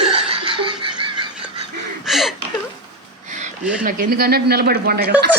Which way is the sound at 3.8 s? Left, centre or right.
Right.